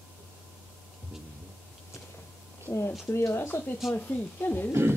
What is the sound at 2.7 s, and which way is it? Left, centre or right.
Speech, left.